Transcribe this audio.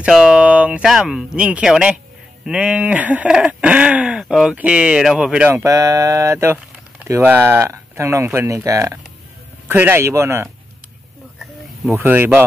สอง สาม ຍິ້ມແຂ້ວแน่ ໜຶ່ງ โอเคเนาะพ่อพี่น้อง ปาโต ถือว่าทางน้องเพิ่นนี่ก็เคยได้อยู่บ่เนาะ บ่เคย บ่เคยบ่